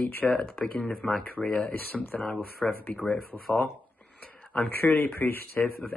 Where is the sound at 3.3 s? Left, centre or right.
Left.